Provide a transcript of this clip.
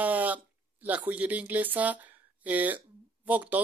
La joyería inglesa Boughton.